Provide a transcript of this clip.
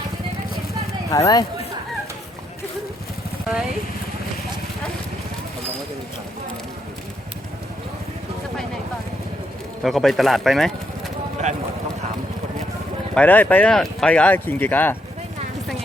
ถ่ายไหม จะไปไหนก่อน เราก็ไปตลาดไปไหม ได้หมดต้องถามคนเนี้ย ไปเลย ไปเลย ไปกะ คิงกี่กะ